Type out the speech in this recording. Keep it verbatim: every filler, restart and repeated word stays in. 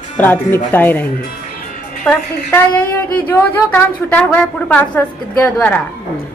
प्राथमिकताएं रहेंगी? प्राथमिकता यही है कि जो जो काम छूटा हुआ है पूर्व पार्षद के द्वारा।